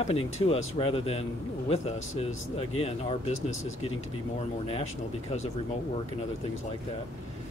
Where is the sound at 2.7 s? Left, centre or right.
Left.